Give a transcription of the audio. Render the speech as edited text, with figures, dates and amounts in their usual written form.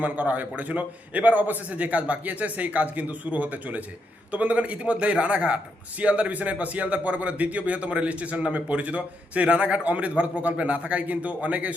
করা হয়ে পড়েছিল। এবার অবশেষে যে কাজ বাকি আছে সেই কাজ কিন্তু শুরু হতে চলেছে। তো বন্ধুগণ, ইতিমধ্যেই রানাঘাট শিয়ালদা ডিভিশনের বা শিয়ালদার পরে পরে দ্বিতীয় বৃহত্তম রেল স্টেশন নামে পরিচিত সেই রানাঘাট অমৃত ভারত প্রকল্পে না থাকায় কিন্তু অনেকেই